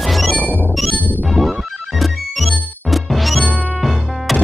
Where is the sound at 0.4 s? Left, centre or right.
Left.